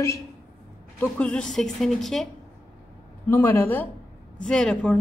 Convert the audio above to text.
982 numaralı Z raporunu.